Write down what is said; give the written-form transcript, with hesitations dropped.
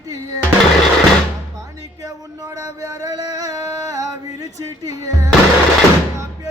பானிக்க உன்னோட விரல விரிச்சிட்டியே.